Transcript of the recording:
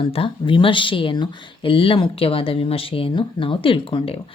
ವಿಮರ್ಶೆಯನ್ನು, ಎಲ್ಲ ಮುಖ್ಯವಾದ ವಿಮರ್ಶೆಯನ್ನು ನಾವು ತಿಳ್ಕೊಂಡೆವು.